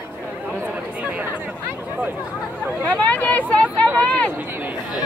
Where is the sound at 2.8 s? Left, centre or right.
Left.